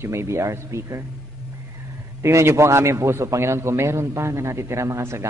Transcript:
You may be our speaker. Tingnan niyo po ang aming puso, Panginoon, kung meron pa na natitira mga saga.